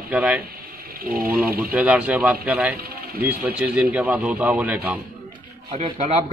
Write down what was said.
कराए, वो उन्होंने गुत्तेदार से बात कराए, 20-25 दिन के बाद होता बोले काम। अरे तालाब।